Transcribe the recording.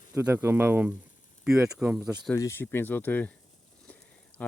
Tu taką małą piłeczką za 45 zł.